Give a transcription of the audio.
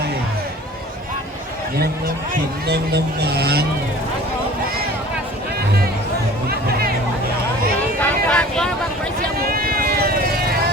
น้องน้ำขิงน้องน้ำหวาน